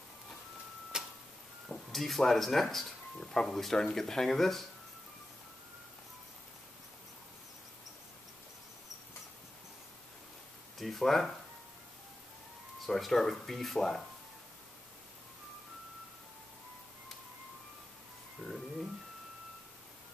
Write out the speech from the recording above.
D flat is next. You're probably starting to get the hang of this. D flat. So I start with B flat. 3.